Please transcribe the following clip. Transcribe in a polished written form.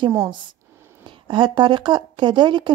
ونص. هاد الطريقة كذلك.